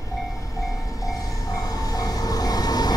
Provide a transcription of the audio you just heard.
(no speech)